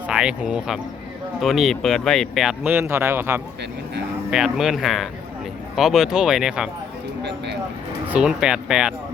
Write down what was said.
สายหูครับ ตัวนี้เปิดไว้80,000เท่าไหร่ก็ครับ 85,000 85,000นี่ขอเบอร์โทรไว้หนะครับ 088 088